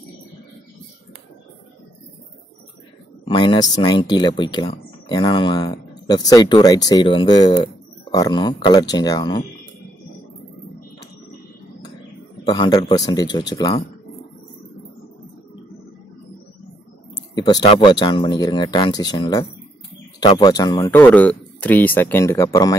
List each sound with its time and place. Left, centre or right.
3.3 s speech: centre
12.4 s speech: centre
17.4 s a sound: centre
17.6 s speech: left